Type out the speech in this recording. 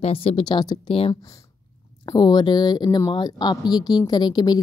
पैसे बचा सकते हैं। और नमाज, आप यकीन करें कि मेरी।